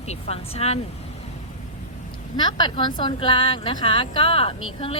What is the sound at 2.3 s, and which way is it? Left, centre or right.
Speech, centre.